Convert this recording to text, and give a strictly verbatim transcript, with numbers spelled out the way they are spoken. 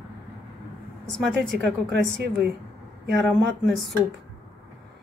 Посмотрите, какой красивый и ароматный суп.